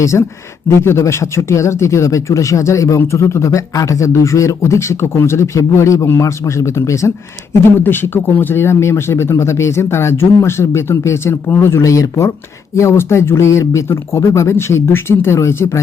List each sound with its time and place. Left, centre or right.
0.0 s speech: left
7.9 s speech: left